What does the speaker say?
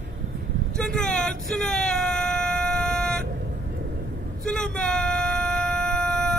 General Salute! Salute!